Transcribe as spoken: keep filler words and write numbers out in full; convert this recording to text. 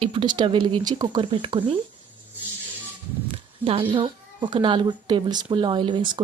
ఇప్పుడు స్టవ్ వెలిగించి కుక్కర్ పెట్టుకొని దానిలో ఒక నాలుగు టేబుల్ స్పూన్ల ఆయిల్ వేసుకొని.